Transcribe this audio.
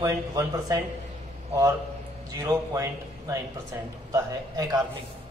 0.1% और 0.9% होता है अकार्बनिक।